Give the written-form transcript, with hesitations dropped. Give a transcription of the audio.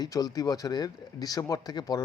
চলতি বছরের ডিসেম্বর থেকে পরের।